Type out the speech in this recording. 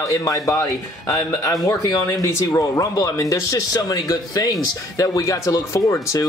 In my body. I'm working on MDT Royal Rumble. I mean, there's just so many good things that we got to look forward to.